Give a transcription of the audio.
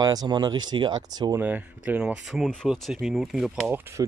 War jetzt nochmal eine richtige Aktion, ey. Ich habe, glaube ich, nochmal 45 Minuten gebraucht für